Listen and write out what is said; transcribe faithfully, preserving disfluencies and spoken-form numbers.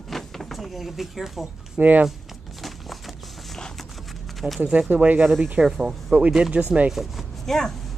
So you gotta be careful. Yeah. That's exactly why you gotta be careful. But we did just make it. Yeah.